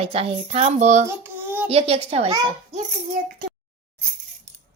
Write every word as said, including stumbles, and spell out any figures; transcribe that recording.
आहे. थांब, एक एक ठेवायचा. एक एक.